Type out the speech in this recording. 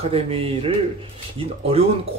아카데미를 이 어려운.